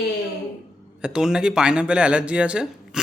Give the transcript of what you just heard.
তোর নাকি পাইনাপেলে অ্যালার্জি আছে?